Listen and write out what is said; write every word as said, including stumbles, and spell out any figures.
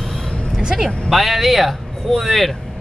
¿En serio? Vaya día, joder.